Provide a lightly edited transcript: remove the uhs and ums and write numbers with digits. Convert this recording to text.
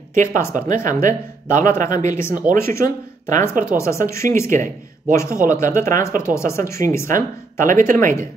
Texpasportni hamda davlat raqam belgisini olish uchun transport vositasidan tushishingiz kerak. Boshqa holatlarda transport vositasidan tushishingiz ham talab etilmaydi.